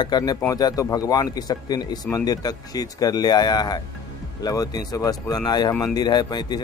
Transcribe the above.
करने पहुंचा तो भगवान की शक्ति ने इस मंदिर तक खींच कर ले आया है। लगभग 300 वर्ष पुराना यह मंदिर है। 35।